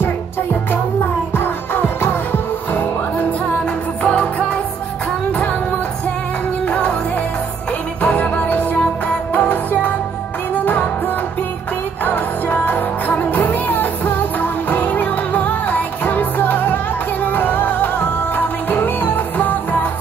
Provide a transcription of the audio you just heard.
Till you don't like. 원한다면 provoke us. 감당 못해, you know this. 이미 빠져버린 shot that potion. 네 눈앞은 핑크빛 ocean. Come and give me all the smoke, don't need me more like I'm so rock and roll. Come and give me all the smoke.